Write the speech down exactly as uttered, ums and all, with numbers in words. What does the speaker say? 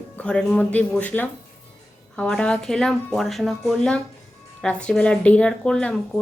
ঘরের মধ্যেই বসলাম, হাওয়া টাওয়া খেলাম, পড়াশোনা করলাম, রাত্রিবেলা ডিনার করলাম।